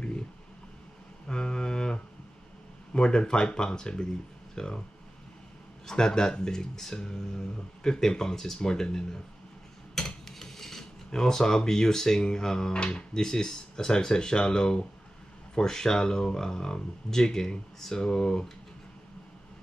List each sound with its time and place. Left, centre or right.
1.2 s mantra: left
2.9 s speech: left
5.9 s speech: centre
9.9 s a sound: centre
11.1 s speech: centre
12.7 s speech: left
13.1 s speech: centre